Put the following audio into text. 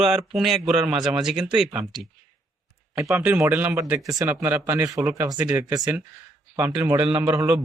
আর 0.75 গোড়ার মাঝামাঝি কিন্তু এই পাম্পটি। এই পাম্পটির মডেল নাম্বার দেখতেছেন আপনারা, পানির ফ্লো ক্যাপাসিটি দেখতেছেন। পাম্পটির মডেল নাম্বার হলো।